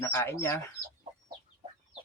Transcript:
Nakain niya.